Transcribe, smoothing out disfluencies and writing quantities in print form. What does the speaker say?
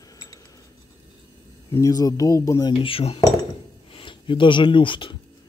Не задолбанная ничего. И даже люфт.